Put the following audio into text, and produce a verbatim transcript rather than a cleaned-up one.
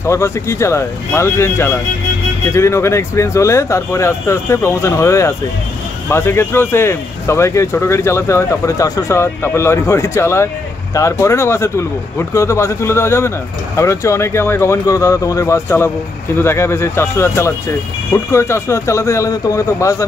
সবার ফার্স্টে কী চালায়? মাল ট্রেন চালায়। কিছুদিন ওখানে এক্সপিরিয়েন্স হলে তারপরে আস্তে আস্তে প্রমোশন হয়ে আসে। বাসের ক্ষেত্রেও সেম, সবাইকে ছোটো গাড়ি চালাতে হয়, তারপরে চারশো সাত, তারপরে লরি ফরি চালায়, তারপরে না বাসে তুলবো। হুট করে তো বাসে তুলে দেওয়া যাবে না। আবার হচ্ছে অনেকে আমায় কমেন্ট করো, দাদা তোমাদের বাস চালাবো, কিন্তু দেখা যাবে সে চারশো সাত চালাচ্ছে। হুট করে চারশো সাত চালাতে চালাতে তোমাকে তো বাস।